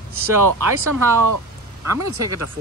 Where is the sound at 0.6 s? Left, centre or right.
Right.